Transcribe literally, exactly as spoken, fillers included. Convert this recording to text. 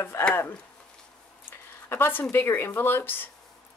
Um, I bought some bigger envelopes.